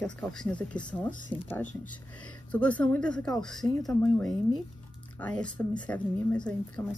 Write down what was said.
As calcinhas aqui são assim, tá, gente? Tô gostando muito dessa calcinha, tamanho M. A S também serve em mim, mas aí fica mais